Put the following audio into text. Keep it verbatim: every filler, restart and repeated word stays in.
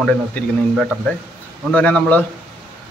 കൊണ്ട് നിർത്തിയിരിക്കുന്നത് ഇൻവേർട്ടറിന്റെ. അതുകൊണ്ട് തന്നെ നമ്മൾ.